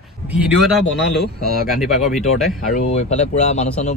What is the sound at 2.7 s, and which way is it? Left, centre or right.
Speech, left.